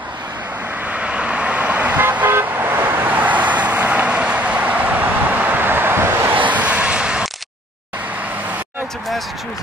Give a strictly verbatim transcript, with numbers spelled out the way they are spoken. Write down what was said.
To Massachusetts.